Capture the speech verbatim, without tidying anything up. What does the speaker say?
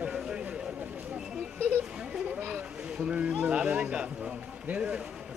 రాలేదు ఇంకా.